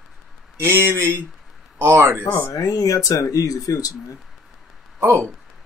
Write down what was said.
Any artist. Oh, I ain't got to tell me Easy Future, man. Oh.